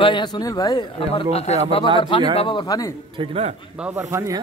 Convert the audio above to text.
भाई हैं सुनील भाई, हम लोगों के अमरनाथ जी हैं। बाबा बर्फानी, ठीक ना, बाबा बर्फानी है।